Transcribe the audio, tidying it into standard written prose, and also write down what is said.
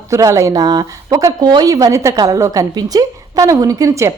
భక్తురాలైన ఒక కోయి వనిత కలలో కనిపించి తన ఉనికిని.